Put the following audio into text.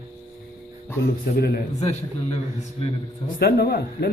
كله في سبيل العلم. إزاي شكل ال liver spleen يا دكتور؟ استنى بقى، لا.